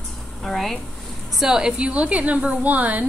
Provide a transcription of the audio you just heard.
All right? So if you look at number 1,